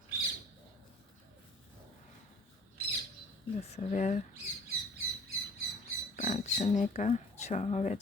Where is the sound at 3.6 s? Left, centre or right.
Left.